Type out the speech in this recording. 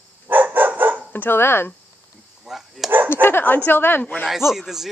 Until then. Well, yeah. Until then. When I see the zoo.